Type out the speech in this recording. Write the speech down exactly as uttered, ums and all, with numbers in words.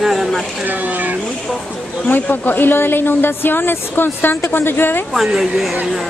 Nada más, pero muy poco. Muy poco. ¿Y lo de la inundación es constante cuando llueve? Cuando llueve, nada.